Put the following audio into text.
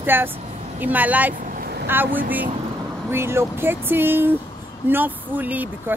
Steps in my life. I will be relocating, not fully because